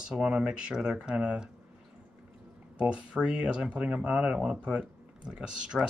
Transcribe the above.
Also want to make sure they're kind of both free as I'm putting them on. I don't want to put like a stress.